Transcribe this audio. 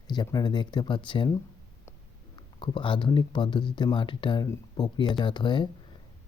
এই যে আপনারা দেখতে পাচ্ছেন, খুব আধুনিক পদ্ধতিতে মাটিটার প্রক্রিয়াজাত হয়ে।